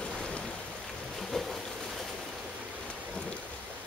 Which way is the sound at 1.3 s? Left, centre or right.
Centre.